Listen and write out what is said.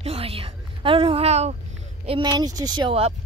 No idea. I don't know how it managed to show up.